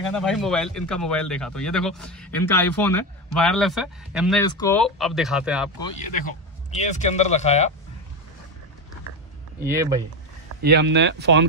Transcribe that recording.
ना भाई मोबाइल, इनका मोबाइल देखा तो ये देखो इनका आईफोन है, वायरलेस है। हमने इसको अब दिखाते हैं आपको। ये देखो ये इसके अंदर रखाया, ये भाई ये हमने फोन।